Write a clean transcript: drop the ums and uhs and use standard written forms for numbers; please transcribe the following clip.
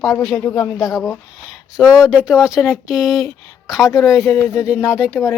পারবো সেটুকু আমি দেখাবো। সো দেখতে পাচ্ছেন একটি খাটও রয়েছে, যদি না দেখতে পারেন।